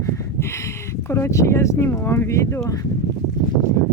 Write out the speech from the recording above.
Коротше, я зніму вам відео.